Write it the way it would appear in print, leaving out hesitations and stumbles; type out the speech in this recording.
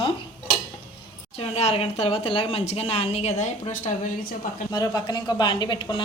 చూడండి, అరగంట తర్వాత ఇలాగ మంచిగా నాని కదా. ఇప్పుడు స్టవ్ వెలిగించి పక్కన మరో పక్కన ఇంకో బాండి పెట్టుకున్నాను.